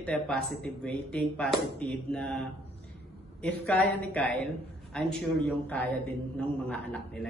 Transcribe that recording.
A positive way, think positive na if kaya ni Kyle, I'm sure yung kaya din ng mga anak nila.